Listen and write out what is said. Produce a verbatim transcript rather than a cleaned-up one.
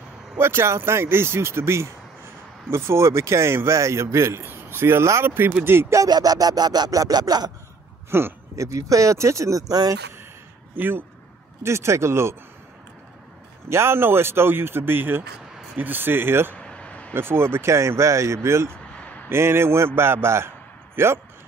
What y'all think this used to be before it became Value Village? See, a lot of people did blah, blah, blah, blah, blah, blah, blah, blah, blah. Huh. If you pay attention to things, you just take a look. Y'all know what store used to be here. You just sit here before it became Value Village. Then it went bye-bye. Yep.